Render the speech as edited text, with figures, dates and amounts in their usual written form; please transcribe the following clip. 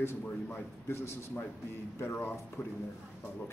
And where businesses might be better off putting their locations.